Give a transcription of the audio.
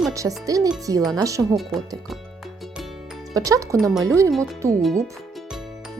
Частини тіла нашого котика. Спочатку намалюємо тулуб.